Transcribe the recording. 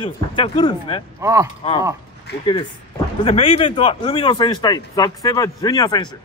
丈夫です。じゃあ来るんですね。ああ、OK です。そしてメインイベントは海野選手対ザック・セイバージュニア選手。